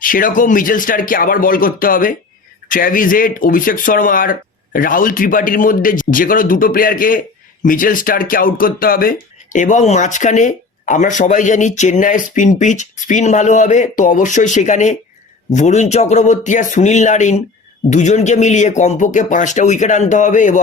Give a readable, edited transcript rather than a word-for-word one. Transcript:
সেরকম মিচেল স্টার্ককে আবার বল করতে হবে। ট্র্যাভিস হেড, অভিষেক শর্মা আর রাহুল ত্রিপাঠীর মধ্যে যে কোনো দুটো প্লেয়ারকে মিচেল স্টার্ককে আউট করতে হবে। এবং মাঝখানে আমরা সবাই জানি চেন্নাইয়ের spin pitch, spin ভালো হবে, তো অবশ্যই সেখানে বরুণ চক্রবর্তী আর সুনীল নারিন দুজনকে মিলিয়ে কমপক্ষে 5টা উইকেট আনতে হবে। এবং